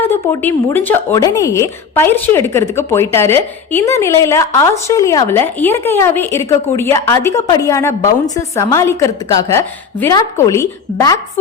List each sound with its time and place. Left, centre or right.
0.0 s speech: centre